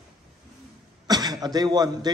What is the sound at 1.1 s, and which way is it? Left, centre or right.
A man's voice, centre.